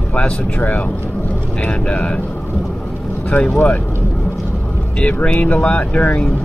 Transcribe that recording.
Placid Trail, and tell you what, it rained a lot during